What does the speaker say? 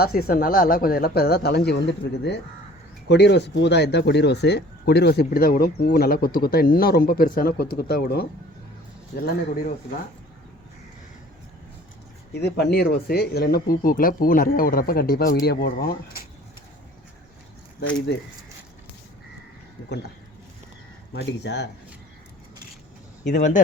சீசன்னால எல்லாம் கொஞ்சம் எல்லாம் இப்போ தான் தளைஞ்சி வந்துட்டு இருக்குது. கொடி ரோஸ் பூ தான். இதுதான் கொடி ரோஸு. கொடி ரோஸ் இப்படி தான் விடும் பூ. நல்லா கொத்து கொத்தாக, இன்னும் ரொம்ப பெருசான கொத்து கொத்தாக விடும். இது எல்லாமே கொடி ரோஸு தான். இது பன்னீர் ரோஸு. இதில் என்ன பூ பூக்கல. பூ நிறையா விடுறப்ப கண்டிப்பாக வீடியோ போடுறோம். இது கொண்டா மாட்டிக்கிச்சா? இது வந்து.